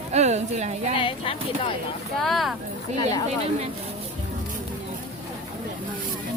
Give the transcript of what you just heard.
เออจริงๆแหละยาย 3 ขีด 100เหรอ จ้า สีเหลืองใส่น้ำนะ